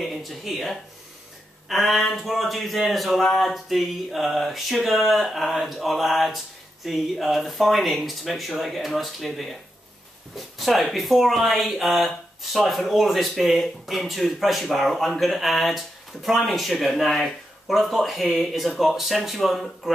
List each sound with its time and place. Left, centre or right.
0.0 s speech: centre